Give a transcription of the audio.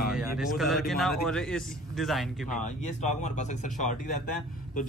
यार इस कलर के ना और इस डिजाइन के भी। हाँ, ये स्टॉक हमारे पास अक्सर शॉर्ट ही रहता है। तो।